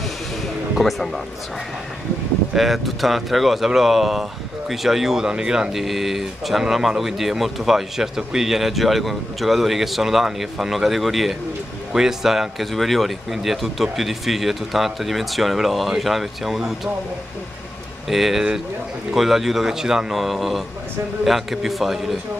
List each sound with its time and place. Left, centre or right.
0.7 s speech: centre
2.5 s speech: centre
18.0 s speech: centre